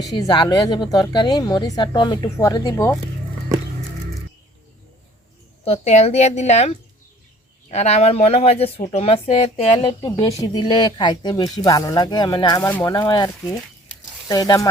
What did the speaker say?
বেশি জাল হয়ে যাবে তরকারি। মরিচ আর টমেটো পরে দিব। তো তেল দিয়ে দিলাম। আর আমার মনে হয় যে ছোটো মাছে তেল একটু বেশি দিলে খাইতে বেশি ভালো লাগে, মানে আমার মনে হয় আর কি। তো এটা।